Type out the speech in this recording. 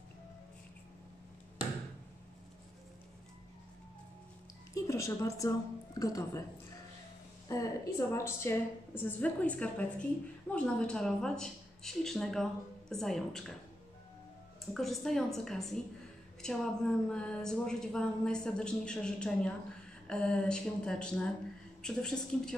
I proszę bardzo, gotowy. I zobaczcie, ze zwykłej skarpetki można wyczarować ślicznego zajączka. Korzystając z okazji, chciałabym złożyć Wam najserdeczniejsze życzenia świąteczne. Przede wszystkim chciałabym